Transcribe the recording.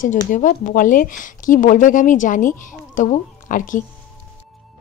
যদিও বা বলে কি বলবে আমি জানি, তবু আর কি।